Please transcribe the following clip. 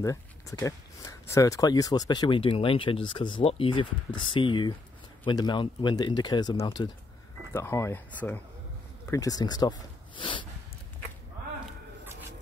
There, it's okay. So it's quite useful, especially when you're doing lane changes, because it's a lot easier for people to see you when the indicators are mounted that high. So pretty interesting stuff.